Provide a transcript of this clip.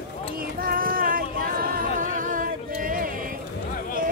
I vajade.